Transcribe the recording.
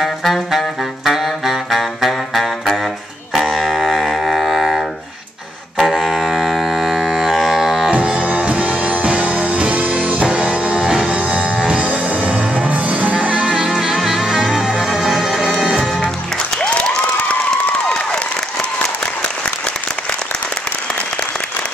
(no speech)